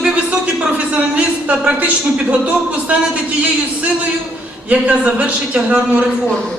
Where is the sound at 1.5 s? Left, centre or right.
Right.